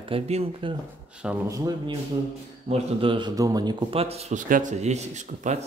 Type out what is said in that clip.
Кабинка, санузлы внизу. Можно даже дома не купаться, спускаться здесь, искупаться.